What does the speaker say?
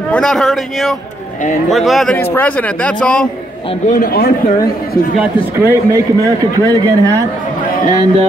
We're not hurting you. And we're glad that he's president, that's all. I'm going to Arthur, who's got this great Make America Great Again hat. And